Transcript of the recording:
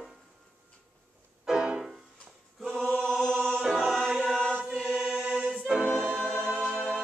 Goliath is dead.